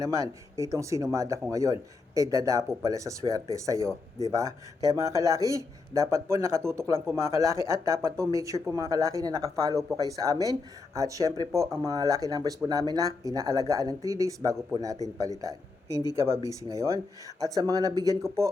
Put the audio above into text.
Naman, itong sinumada ko ngayon, eh dadapo pala sa swerte sa'yo, di ba? Kaya mga kalaki, dapat po nakatutok lang po mga kalaki at dapat po make sure po mga kalaki na naka-follow po kayo sa amin. At syempre po, ang mga lucky numbers po namin na inaalagaan ng 3 days bago po natin palitan. Hindi ka ba busy ngayon? At sa mga nabigyan ko po,